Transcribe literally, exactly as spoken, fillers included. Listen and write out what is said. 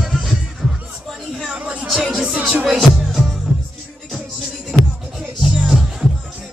It's funny how money changes situation. Miscommunication lead to complication.